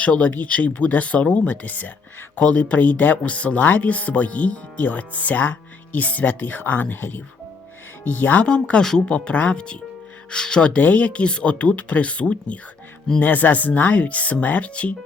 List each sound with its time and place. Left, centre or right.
0.0 s speech: left
8.4 s speech: centre